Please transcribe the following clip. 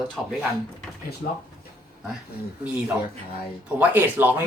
วิร์กช็อปด้วยกัน ageLOC นะมีเหรอ เครือข่าย ผมว่า ageLOC ไม่